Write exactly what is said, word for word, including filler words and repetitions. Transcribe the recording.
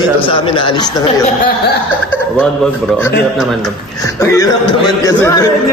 Dito sa amin, naalis na ngayon. Wag, wag bro. Ang hirap naman bro. Ang hirap naman kasi.